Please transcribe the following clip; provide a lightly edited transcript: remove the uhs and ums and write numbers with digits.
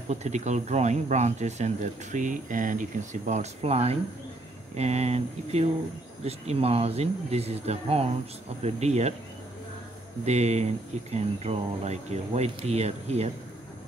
Hypothetical drawing, branches and the tree, and you can see birds flying. And if you just imagine this is the horns of a deer, then you can draw like a white deer here.